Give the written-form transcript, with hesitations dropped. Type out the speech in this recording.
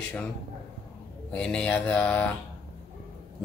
Or any other.